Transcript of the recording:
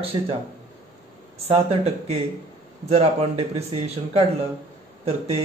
800च्या 7% जर आपण डेप्रिसिएशन काढलं तर ते.